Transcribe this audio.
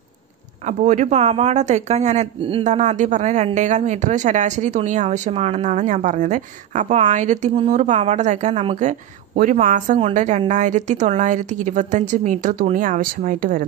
അപ്പോൾ ഒരു പാവാട തയ്ക്കാൻ ഞാൻ എന്താണ് ആദ്യം പറഞ്ഞത്, 2.25 മീറ്റർ ശരാശരി തുണി ആവശ്യമാണെന്നാണ് ഞാൻ പറഞ്ഞത്. അപ്പോൾ 1300 പാവാട തയ്ക്കാൻ നമുക്ക് ഒരു മാസം കൊണ്ട് 2925 മീറ്റർ തുണി ആവശ്യമായിട്ട് വരുന്നു.